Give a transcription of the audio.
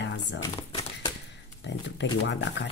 Pentru perioada care